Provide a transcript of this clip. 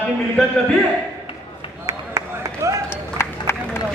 મિલકત નથી.